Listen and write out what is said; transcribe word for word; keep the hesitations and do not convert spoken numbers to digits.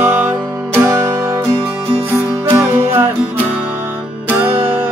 Under the spell I'm under.